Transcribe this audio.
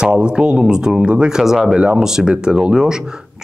Sağlıklı olduğumuz durumda da kaza bela musibetler oluyor.